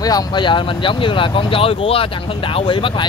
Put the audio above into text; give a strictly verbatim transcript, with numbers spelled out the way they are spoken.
Biết không, bây giờ mình giống như là con voi của Trần Hưng Đạo bị mất lại.